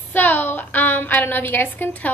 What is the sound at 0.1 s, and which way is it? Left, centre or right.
A woman's voice, left.